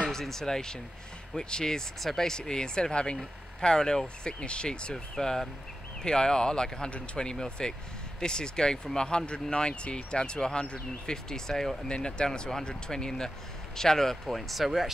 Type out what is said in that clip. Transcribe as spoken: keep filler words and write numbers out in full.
Insulation, which is, so basically instead of having parallel thickness sheets of um, P I R, like a hundred and twenty mil thick, this is going from a hundred and ninety down to a hundred and fifty, say, and then down to a hundred and twenty in the shallower points. So we're actually